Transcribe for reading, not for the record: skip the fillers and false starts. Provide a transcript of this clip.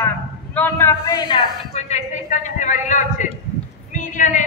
Norma Pena, 56 años de Bariloche. Miriam.